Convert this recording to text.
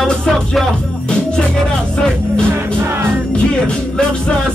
What's up, y'all? Check it out, say. Yeah, left side.